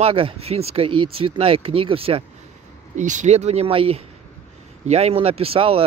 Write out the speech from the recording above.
Финская и цветная книга вся, исследования мои. Я ему написал.